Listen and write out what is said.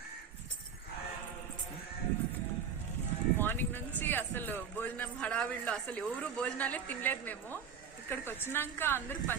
Morning నుంచి అసలు భోజనం హడావిడిలో అసలు ఎవరు భోజనాలే తినలేదు మేము. ఇక్కడికి వచ్చినాక అందరూ.